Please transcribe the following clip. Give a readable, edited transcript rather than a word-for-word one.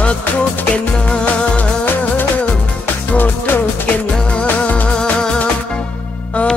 आंखों के नाम, होठों के नाम।